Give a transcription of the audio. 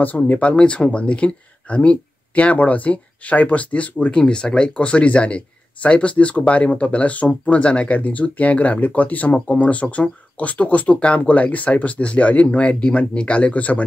छौँ, नेपालमै छौँ भनेदेखि हामी त्यहाँबाट चाहिँ साइप्रस देश वर्किङ भिसाको लागि कसरी जाने, साइप्रस देशको बारेमा तपाईँलाई सम्पूर्ण जानकारी दिन्छु। त्यहाँ गएर हामीले कतिसम्म कमाउन सक्छौँ, कस्तो कस्तो कामको लागि साइप्रस देशले अहिले नयाँ डिमान्ड निकालेको छ।